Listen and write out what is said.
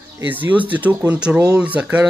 Is used to control the current.